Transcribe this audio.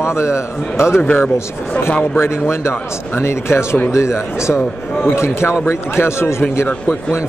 Lot of other variables, calibrating WinDots. I need a Kestrel to do that. So we can calibrate the Kestrels, we can get our quick wind